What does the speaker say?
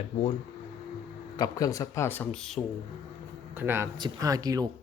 โวลต์ กับเครื่องซักผ้าซัมซุง ขนาด 15 กิโล